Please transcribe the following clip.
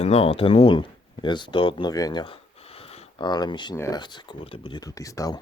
No, ten ul jest do odnowienia. Ale mi się nie chce, kurde, będzie tutaj stał.